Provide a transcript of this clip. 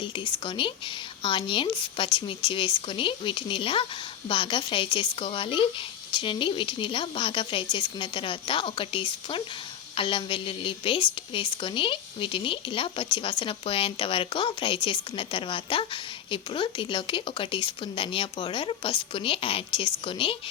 తీసుకొని ఆనియన్స్, పచ్చిమిర్చి వేసుకొని వీటిని ఇలా బాగా ఫ్రై చేసుకోవాలి. చూడండి, వీటిని ఇలా బాగా ఫ్రై చేసుకున్న తర్వాత 1 టీ స్పూన్ అల్లం వెల్లుల్లి పేస్ట్ వేసుకొని వీటిని ఇలా పచ్చివాసన పోయేంత వరకు ఫ్రై చేసుకున్న తర్వాత ఇప్పుడు దీనిలోకి 1 టీ స్పూన్ ధనియా పౌడర్, పసుపుని యాడ్ చేసుకొని.